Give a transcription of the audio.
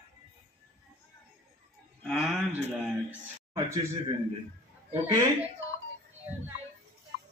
And relax. अच्छे से करेंगे। ओके।